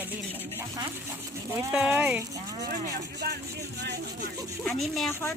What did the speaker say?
ดิ้นอย่างนี้นะคะ อุ้ยเตย จ้า อันนี้แมวเขา